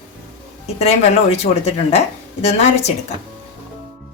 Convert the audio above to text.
ഇത്രയും വെള്ളം ഒഴിച്ചു കൊടുത്തിട്ടുണ്ട്. ഇതൊന്ന് അരച്ചെടുക്കാം.